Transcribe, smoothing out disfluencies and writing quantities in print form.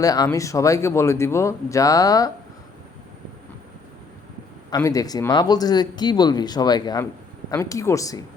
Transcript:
আমি সবাইকে বলে দিব যা আমি দেখছি। মা বলতেছে, কি বলবি সবাইকে, আমি কি করছি?